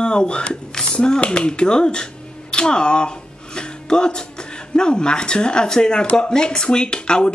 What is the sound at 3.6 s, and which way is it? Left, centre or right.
Music, left.